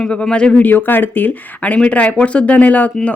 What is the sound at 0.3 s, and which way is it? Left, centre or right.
Speech, left.